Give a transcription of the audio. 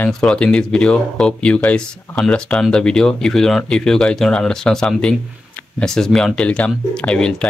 Thanks for watching this video. Hope you guys understand the video. If you guys don't understand something, message me on Telegram. I will try.